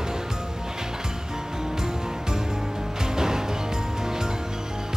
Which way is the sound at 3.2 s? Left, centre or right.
Centre.